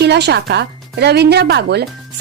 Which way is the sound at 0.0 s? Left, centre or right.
Right.